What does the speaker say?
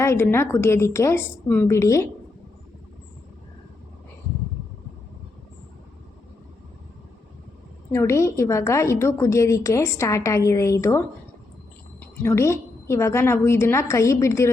ಇದನ್ನು ಕುದಿಯೋದಕ್ಕೆ ಬಿಡಿ. ನೋಡಿ, ಇವಾಗ ಇದು ಕುದಿಯೋದಕ್ಕೆ ಸ್ಟಾರ್ಟ್ ಆಗಿದೆ. ಇದು ನೋಡಿ, ಇವಾಗ ನಾವು ಇದನ್ನು ಕೈ ಬಿಡ್ದಿರೋ.